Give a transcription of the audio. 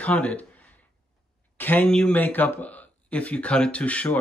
Cut it. Can you make up if you cut it too short?